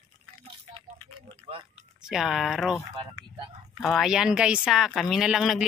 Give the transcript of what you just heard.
Siyaro. Oh, ayan guys ha, kami na lang.